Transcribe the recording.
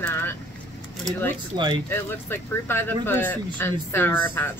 That. It looks like fruit by the foot and Sour Patch.